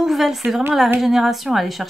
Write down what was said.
Nouvelle, c'est vraiment la régénération. Aller chercher.